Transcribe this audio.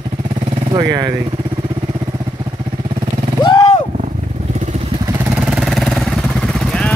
Look at him. Woo!